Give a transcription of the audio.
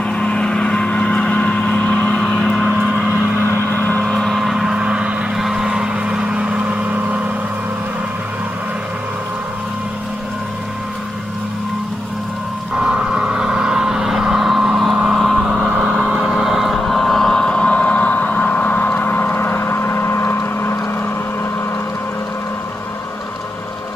(no speech)